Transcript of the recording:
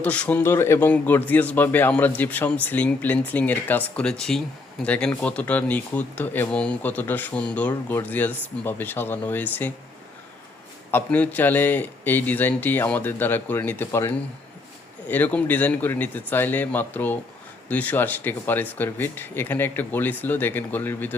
কত সুন্দর এবং গর্জিয়াসভাবে আমরা gypsum ceiling, plane ceiling এর কাজ করেছি। দেখেন কতটা নিখুঁত এবং কতটা সুন্দর গর্জিয়াসভাবে সাজানো হয়েছে। আপনিও চাইলে এই ডিজাইনটি আমাদের দ্বারা করে নিতে পারেন। এরকম ডিজাইন করে নিতে চাইলে মাত্র 280 টাকা per square feet. এখানে একটা গলি ছিল, দেখেন গলির ভিতর।